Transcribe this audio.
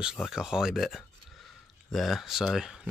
Just like a high bit there. So